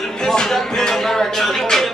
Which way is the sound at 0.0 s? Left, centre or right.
Centre.